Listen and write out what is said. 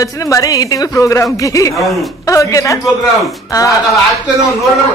వచ్చింది మరి ETV programme కి. ఓకేనా? ప్రోగ్రామ్.